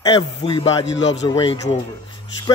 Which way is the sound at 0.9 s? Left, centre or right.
Left.